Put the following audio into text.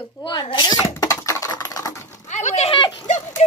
1, let it rip. What the heck? No,